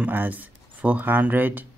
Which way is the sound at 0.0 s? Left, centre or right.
Right.